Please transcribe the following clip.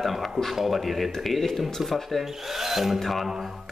Am Akkuschrauber die Drehrichtung zu verstellen. Momentan